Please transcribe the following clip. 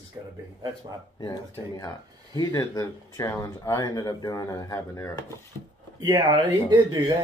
Is going to be. That's my. Yeah, it's going to be hot. He did the challenge. I ended up doing a habanero. Yeah, he did do that.